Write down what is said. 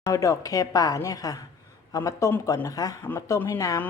เอาดอกแคป่าเนี่ยค่ะ เอามาต้มก่อนนะคะ เอามาต้มให้น้ำ